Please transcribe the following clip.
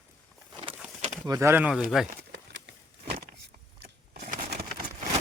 વધારે ન જોઈએ ભાઈ.